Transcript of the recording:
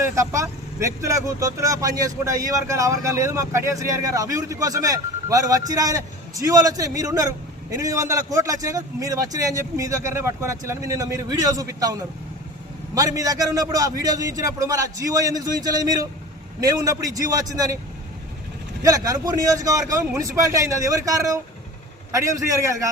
తప్ప వ్యక్తులకు తొత్తులుగా పనిచేసుకుంటా ఈ వర్గాలు ఆ వర్గాలు లేదు. మా కడియం శ్రీహరి గారు అభివృద్ధి కోసమే వారు వచ్చి రాగానే జీవోలు వచ్చినాయి, మీరు ఉన్నారు, 800 కోట్లు వచ్చినాక మీరు వచ్చినాయి అని చెప్పి మీ దగ్గరనే పట్టుకొని వచ్చిందని నిన్న మీరు వీడియో చూపిస్తా ఉన్నారు. మరి మీ దగ్గర ఉన్నప్పుడు ఆ వీడియో చూపించినప్పుడు మరి ఆ జీవో ఎందుకు చూపించలేదు మీరు? మేము ఉన్నప్పుడు ఈ జీవో వచ్చిందని. ఇలా ఘనపూర్ నియోజకవర్గం మున్సిపాలిటీ అయింది, అది ఎవరి కారణం? కడియం శ్రీహరి గారు.